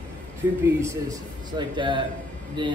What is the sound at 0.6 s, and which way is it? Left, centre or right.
Speech, centre.